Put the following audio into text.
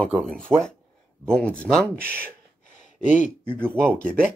Encore une fois, bon dimanche et Ubu Roi au Québec.